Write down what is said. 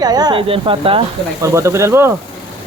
এই যে পাতা ওর বন্ধ করে আলবো।